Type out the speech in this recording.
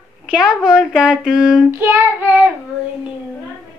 क्या बोलता तू? क्या मैं बोलूं?